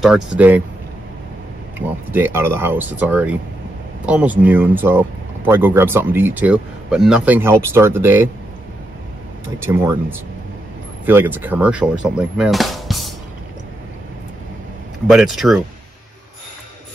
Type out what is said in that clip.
Starts the day, well, the day out of the house. It's already almost noon, so I'll probably go grab something to eat too. But nothing helps start the day like Tim Hortons. I feel like it's a commercial or something, man. But it's true.